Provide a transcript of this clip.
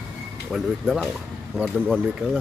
One week na lang. More than one week na lang.